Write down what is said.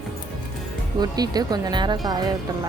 ஒட்டிட்டு கொஞ்சம் நேரம் காய விட்டுடலாம்.